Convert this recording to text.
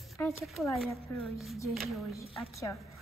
Ah, deixa eu pular já pros dias de hoje. Aqui, ó.